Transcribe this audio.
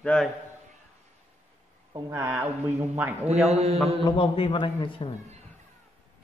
Đây. Ông Hà, ông Minh, ông Mạnh, ông đeo lắm lắm ông đi vào đây xem này.